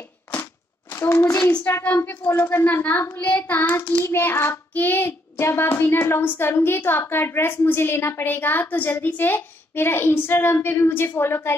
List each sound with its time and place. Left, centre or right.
0.3 s a sound: left
1.7 s a woman's voice: left
5.4 s a woman's voice: left